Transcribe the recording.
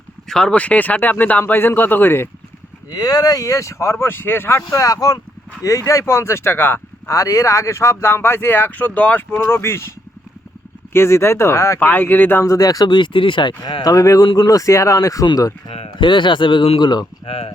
সর্বশেষ হাটে আপনি দাম পাইছেন কত করে? এ সর্বশেষ হাট তো এখন এইটাই 50 টাকা, আর এর আগে সব দাম পাইছে 110, 15, 20 কেজি, তাই তো? হ্যাঁ, কেজি। পাইকারি দাম যদি 120-30 হয়। হ্যাঁ। তবে বেগুনগুলো চেহারা অনেক সুন্দর, হ্যাঁ। ফ্রেশ আছে বেগুনগুলো। হ্যাঁ।